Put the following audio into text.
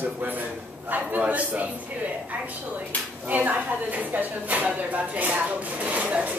Of women I've been listening to it, actually. And I had a discussion with my mother about Jane Addams because she's actually